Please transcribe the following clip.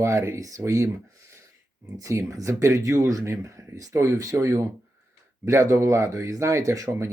Із своїм цим запердюжним, з тою всьою блядовладою. І знаєте, що мені?